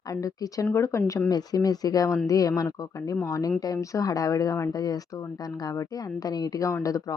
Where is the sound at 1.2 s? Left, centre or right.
Left.